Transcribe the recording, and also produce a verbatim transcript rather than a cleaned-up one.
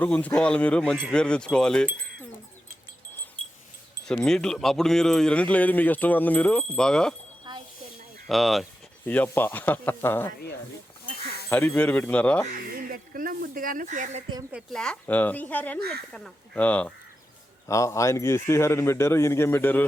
ఉంచుకోవాలి, మీరు మంచి పేరు తెచ్చుకోవాలి. సో మీట్లో అప్పుడు మీరు ఈ రెండింటిలో ఏది మీకు ఇష్టం అంద మీరు బాగా? ఆ, ఈ అప్ప హరి పేరు పెట్టుకున్నారా? మేము పెట్టుకున్నాం ముద్దుగానే, పేర్లు అయితే ఏం పెట్టలే, శ్రీహరి అని పెట్టుకున్నాం. ఆ. ఆ, ఆయనకి శ్రీహరి అని పెట్టారు, ఈయనకేం పెట్టారు?